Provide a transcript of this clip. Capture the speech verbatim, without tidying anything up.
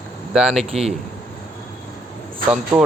దానికి సంతో.